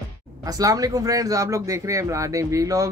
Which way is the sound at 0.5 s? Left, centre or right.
Right.